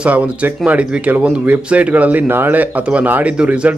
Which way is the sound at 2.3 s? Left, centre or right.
Right.